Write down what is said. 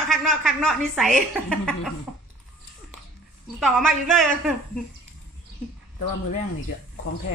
คักเนาะ คักเนาะ นิสัย บ่ต้องเอามาอีกเลย แต่ว่ามื้อแลงนี่ก็ของแท้